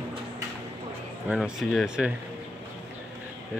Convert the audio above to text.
Bueno, sí, ese.